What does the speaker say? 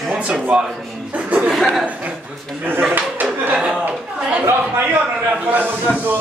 Monza è uguale comunque. Però, ma io non ne ho ancora portato.